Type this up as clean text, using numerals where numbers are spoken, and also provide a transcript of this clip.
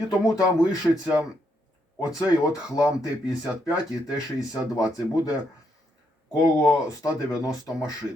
І тому там лишиться оцей от хлам Т-55 і Т-62. Це буде коло 190 машин.